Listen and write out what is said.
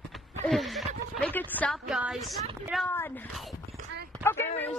Make it stop, guys. Get on. Okay,